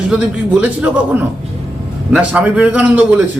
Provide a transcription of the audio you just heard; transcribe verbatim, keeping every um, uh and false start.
কৃষ্ণদেব কি বলেছিল কখনো? না স্বামী বিবেকানন্দ বলেছিল?